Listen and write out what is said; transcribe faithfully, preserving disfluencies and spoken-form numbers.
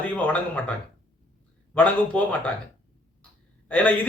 அதிகமாக வணங்க மாட்டாங்க, வணங்கும் போக மாட்டாங்க. ஏன்னா இது.